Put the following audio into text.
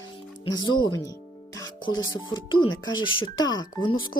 Назовні. Так, колесо фортуни каже, що так, воно скоро.